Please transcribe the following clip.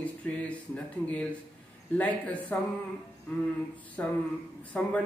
Stress, nothing else. Like someone.